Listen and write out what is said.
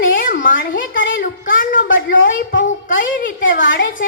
માણહે કરેલ ઉપકારનો બદલો ઈ પહુ કઈ રીતે વાળે છે?